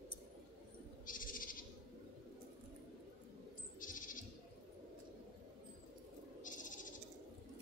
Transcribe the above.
(no speech)